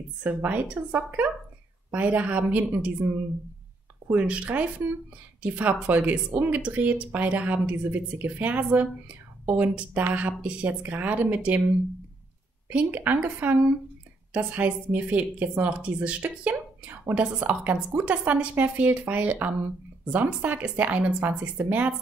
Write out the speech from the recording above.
Zweite Socke. Beide haben hinten diesen coolen Streifen. Die Farbfolge ist umgedreht. Beide haben diese witzige Ferse. Und da habe ich jetzt gerade mit dem Pink angefangen. Das heißt, mir fehlt jetzt nur noch dieses Stückchen. Und das ist auch ganz gut, dass da nicht mehr fehlt, weil am Samstag ist der 21. März.